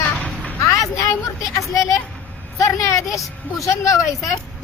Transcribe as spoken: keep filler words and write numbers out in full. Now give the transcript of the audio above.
आज न्यायमूर्ती असलेले सरन्यायाधीश भूषण गवई साहेब.